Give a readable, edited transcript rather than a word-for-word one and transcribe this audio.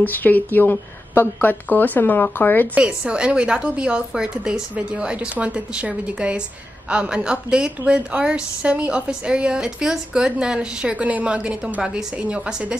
Straight yung pag-cut ko sa mga cards. Okay, so anyway, that will be all for today's video. I just wanted to share with you guys an update with our semi-office area. It feels good na nasi-share ko na yung mga ganitong bagay sa inyo kasi this